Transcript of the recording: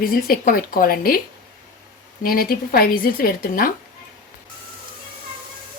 Whistles ఎక్కువ పెట్టుకోవాలండి. నేనైతే ఇప్పుడు 5 విజిల్స్ పెడుతున్నా.